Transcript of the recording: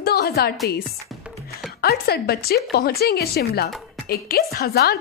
2023। 68 बच्चे पहुंचेंगे शिमला, 21,000।